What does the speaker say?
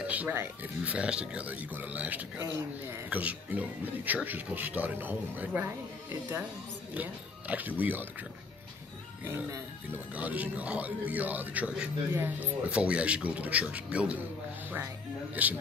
Right. If you fast together, you're going to last together. Amen. Because, you know, really church is supposed to start in the home, right? Right. It does. Yeah. Actually, we are the church. You know, when God is in your heart, we are the church. Yeah. Before we actually go to the church building. Right. It's